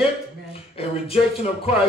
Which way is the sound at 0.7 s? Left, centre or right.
Left.